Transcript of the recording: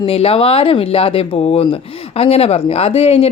നിലവാരമില്ലാതെ പോകുമെന്ന് അങ്ങനെ പറഞ്ഞു. അത് കഴിഞ്ഞിട്ട്.